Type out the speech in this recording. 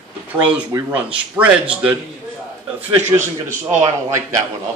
The pros, we run spreads that a fish isn't going to say, oh, I don't like that one, I'll